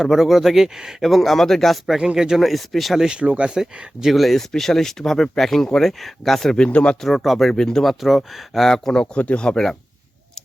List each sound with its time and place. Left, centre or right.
0.0 s speech: centre
1.0 s speech: centre
2.0 s speech: centre
2.4 s speech: centre
3.1 s speech: right
4.0 s speech: centre
6.7 s speech: left
7.2 s speech: centre
7.5 s speech: centre
8.0 s speech: centre
8.6 s speech: centre
9.1 s speech: left
9.5 s speech: centre